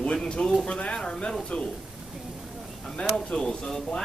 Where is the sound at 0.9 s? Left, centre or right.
Centre.